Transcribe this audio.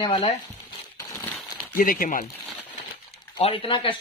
वाला है। ये देखिए माल, और इतना।